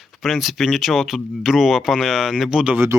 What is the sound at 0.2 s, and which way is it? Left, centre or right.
Speech, centre.